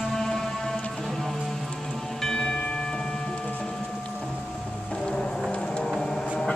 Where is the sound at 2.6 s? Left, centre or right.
Centre.